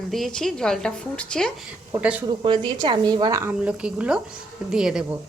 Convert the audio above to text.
দিয়েছি, জলটা ফুটছে, ফোটা শুরু করে দিয়েছে। আমি এবার আমলকিগুলো দিয়ে দেব।